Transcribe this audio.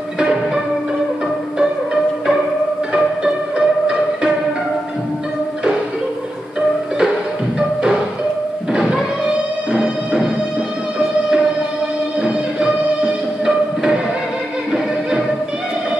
(no speech)